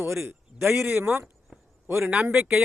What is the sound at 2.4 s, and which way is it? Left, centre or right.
Speech, centre.